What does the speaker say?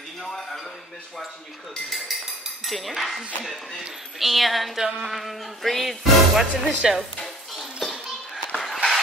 You know what? I really miss watching you cook. Junior. And Bree's watching the show.